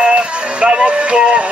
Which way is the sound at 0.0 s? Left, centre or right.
Right.